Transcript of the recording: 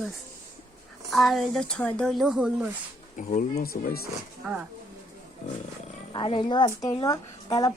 আর হইলো ছয়টা হইলো হোল মাছ। হোল মাছও পাইছো? হ্যাঁ। আর হইলো একটা হইলো তেলা।